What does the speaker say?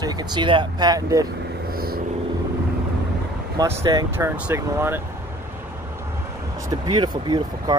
So you can see that patented Mustang turn signal on it. Just a beautiful, beautiful car.